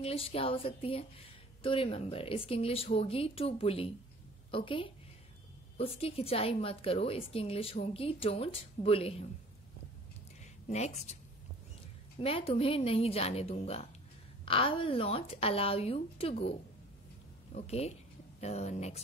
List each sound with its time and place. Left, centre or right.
0.0 s a woman's voice: left
10.4 s speech: left
12.2 s a woman's voice: left
17.6 s a woman's voice: left